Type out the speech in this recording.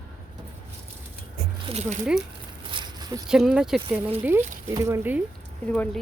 ఇదిగోండి, చిన్న చెట్టేనండి. ఇదిగోండి, ఇదిగోండి.